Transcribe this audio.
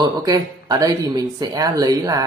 Rồi, ok, ở đây thì mình sẽ lấy là.